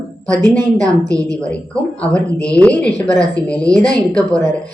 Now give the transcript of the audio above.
15ஆம் தேதி வரைக்கும் அவர் இதே ரிஷபராசி மேலேயே தான் இருக்க போறாரு.